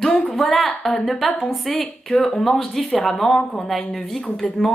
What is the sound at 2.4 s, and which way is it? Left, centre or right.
A woman's voice, centre.